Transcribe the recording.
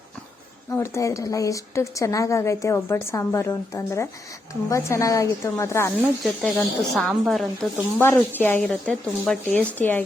ನೋಡ್ತಾ ಇದ್ರಲ್ಲ ಎಷ್ಟು ಚೆನ್ನಾಗಾಗೈತೆ ಒಬ್ಬಟ್ಟು ಸಾಂಬಾರು ಅಂತಂದರೆ ತುಂಬ ಚೆನ್ನಾಗಾಗಿತ್ತು ಮಾತ್ರ. ಅನ್ನದ ಜೊತೆಗಂತೂ ಸಾಂಬಾರಂತೂ ತುಂಬ ರುಚಿಯಾಗಿರುತ್ತೆ, ತುಂಬ ಟೇಸ್ಟಿಯಾಗಿ.